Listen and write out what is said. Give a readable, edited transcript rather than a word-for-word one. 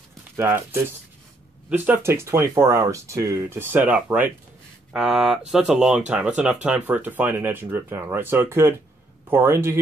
that this stuff takes 24 hours to set up, right? So that's a long time. That's enough time for it to find an edge and drip down, right? So it could pour into